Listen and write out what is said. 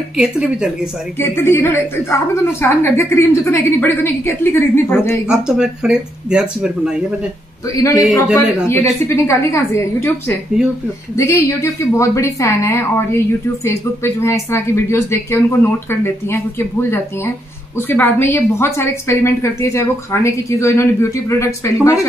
केतली भी जल गई सारी। केतली इन्होंने तो आपने तो नुकसान कर दिया, क्रीम जितने की नहीं पड़ी उतने की केतली खरीदनी पड़ जाएगी। अब तो मैं खड़े ध्यान से फिर बनाई है मैंने। तो इन्होंने प्रॉपर ये रेसिपी निकाली कहाँ से है? यूट्यूब से। यूट्यूब। देखिए यूट्यूब की बहुत बड़ी फैन है और ये यूट्यूब फेसबुक पे जो है इस तरह की वीडियोस देख के उनको नोट कर लेती हैं क्योंकि भूल जाती हैं। उसके बाद में ये बहुत सारे एक्सपेरिमेंट करती है, चाहे वो खाने की चीज हो, इन्होंने ब्यूटी प्रोडक्ट्स पहली बार।